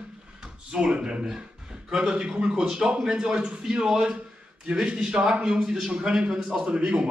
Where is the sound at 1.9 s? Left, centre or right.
Centre.